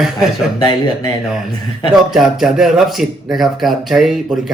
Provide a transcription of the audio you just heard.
ประชาชนได้เลือกแน่นอน นอกจากจะได้รับสิทธิ์นะครับการใช้บริการ